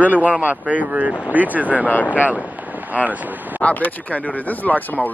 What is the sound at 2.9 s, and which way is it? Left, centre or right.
Speech, right.